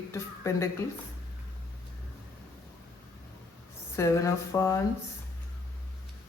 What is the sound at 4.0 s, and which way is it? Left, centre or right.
Speech, centre.